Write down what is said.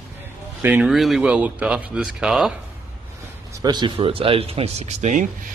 Been really well looked after, this car, especially for its age, 2016.